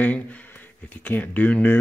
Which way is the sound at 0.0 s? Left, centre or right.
Left.